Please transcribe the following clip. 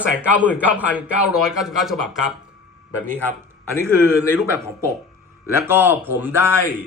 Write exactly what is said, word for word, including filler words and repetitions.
แสนเก้าหมื่นเก้าพันเก้าร้อยเก้าสิบเก้า ฉบับครับ แบบนี้ครับ อันนี้คือในรูปแบบของปก แล้วก็ผมได้